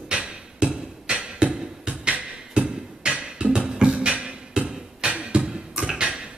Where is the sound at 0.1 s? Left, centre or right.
Right.